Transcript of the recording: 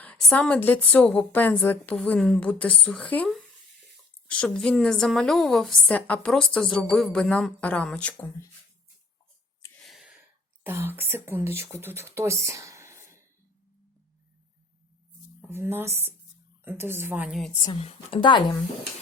Саме для цього пензлик повинен бути сухим, щоб він не замальовував все, а просто зробив би нам рамочку. Так, секундочку, тут хтось в нас дозванюється. Далі.